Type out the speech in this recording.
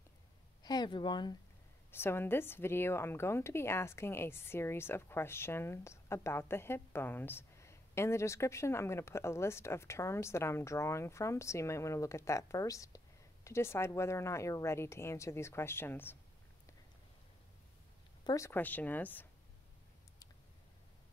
Hey everyone! So in this video I'm going to be asking a series of questions about the hip bones. In the description I'm going to put a list of terms that I'm drawing from, so you might want to look at that first to decide whether or not you're ready to answer these questions. First question is,